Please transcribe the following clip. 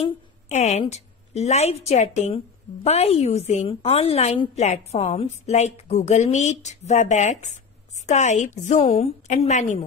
And live chatting by using online platforms like Google Meet, WebEx, Skype, Zoom and many more.